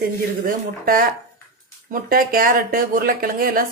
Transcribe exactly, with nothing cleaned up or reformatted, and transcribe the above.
செஞ்சுருக்குது. முட்டை முட்டை கேரட்டு, உருளைக்கிழங்கு எல்லாம்.